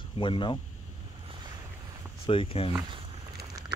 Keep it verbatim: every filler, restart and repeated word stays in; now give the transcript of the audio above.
Windmill, so you can.